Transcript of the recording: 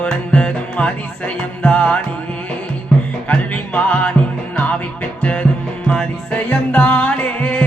பிறந்ததும் அதிசயம்தானே, கல்விமானின் நாவை பெற்றதும் அதிசயம்தானே.